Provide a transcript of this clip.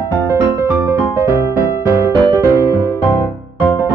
(no speech)